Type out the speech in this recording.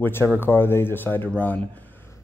Whichever car they decide to run.